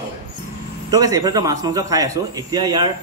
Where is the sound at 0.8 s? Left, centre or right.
Centre.